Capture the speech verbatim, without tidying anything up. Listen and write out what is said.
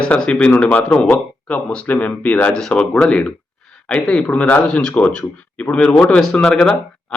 వైఎస్ఆర్సీపీ నుండి మాత్రం ఒక్క ముస్లిం ఎంపీ రాజ్యసభకు కూడా లేడు. అయితే ఇప్పుడు మీరు ఆలోచించుకోవచ్చు, ఇప్పుడు మీరు ఓటు వేస్తున్నారు కదా.